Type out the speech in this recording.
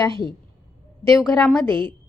आहे. देवघरामध्ये.